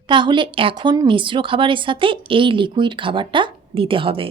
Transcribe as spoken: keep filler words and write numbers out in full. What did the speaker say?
তাহলে এখন মিশ্র খাবারের সাথে এই লিকুইড খাবারটা দিতে হবে।